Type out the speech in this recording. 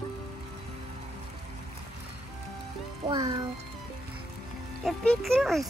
Wow. The picture.